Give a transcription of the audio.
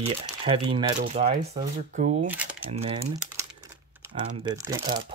The heavy metal dice, those are cool. And then the